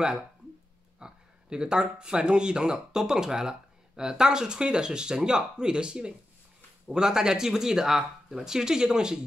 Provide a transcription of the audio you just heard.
来了，啊，这个当反中医等等都蹦出来了。当时吹的是神药瑞德西韦，我不知道大家记不记得啊，对吧？其实这些东西是。